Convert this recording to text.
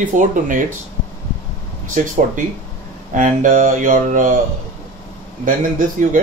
4 donates 640, and your then in this you get.